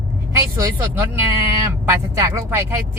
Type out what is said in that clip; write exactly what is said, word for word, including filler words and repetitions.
ให้สวยสดงดงามปราศจากโรคภัยไข้เ